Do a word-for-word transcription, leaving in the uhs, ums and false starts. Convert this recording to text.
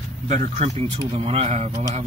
Better crimping tool than what I have. All I have